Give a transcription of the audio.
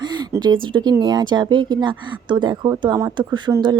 Dress দুটো কি নেওয়া যাবে কি না। তো দেখো, তো আমার তো খুব সুন্দর।